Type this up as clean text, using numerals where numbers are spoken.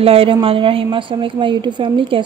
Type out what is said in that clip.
बिस्मिल्लाहिर्रहमानिर्रहीम। अस्सलाम वालेकुम my YouTube family, कैसे।